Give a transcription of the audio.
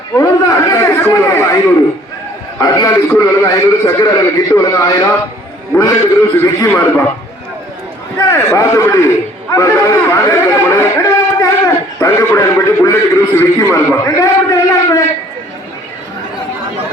அட்லாண்டி school வழங்க 500. அட்லாண்டி school வழங்க 500. சக்கரை கிட்டு வழங்க 1000. புல்லட் குரூப்ஸ் விக்கி மாடுப்பா. பார்த்தபடி பாண்டியன் தங்கப்புடையான்பட்டி புல்லட் குரூப்ஸ் விக்கி மாடுப்பா.